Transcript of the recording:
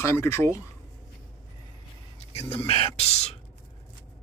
Climate control in the maps.